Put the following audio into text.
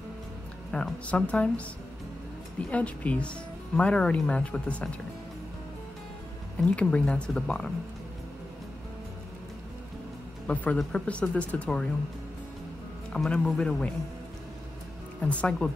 Now, sometimes the edge piece might already match with the center, and you can bring that to the bottom. But for the purpose of this tutorial, I'm going to move it away and cycle.